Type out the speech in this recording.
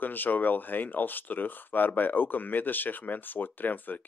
Zowel heen als terug, waarbij ook een middensegment voor tramverkeer.